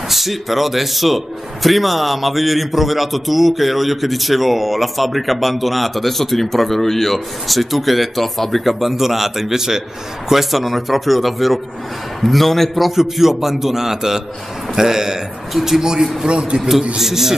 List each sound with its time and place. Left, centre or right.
0.1 s a man's voice: centre
12.9 s a man's voice: centre
15.5 s a man's voice: centre
15.8 s a man's voice: right
16.3 s a man's voice: right
17.0 s a man's voice: centre